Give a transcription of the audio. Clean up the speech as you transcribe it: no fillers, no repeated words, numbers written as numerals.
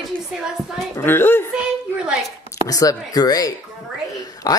Did you say last night? Really? What did you say? You were like, I slept great. Great.